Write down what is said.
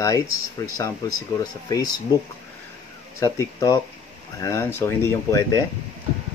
Sites, for example, siguro sa Facebook, sa TikTok. Ayan, so hindi yung pwede.